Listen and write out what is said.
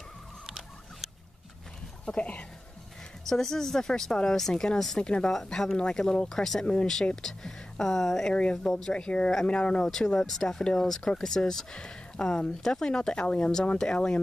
Okay, so this is the first spot I was thinking. I was thinking about having like a little crescent moon shaped area of bulbs right here. I mean, I don't know, tulips, daffodils, crocuses. Definitely not the alliums. I want the allium.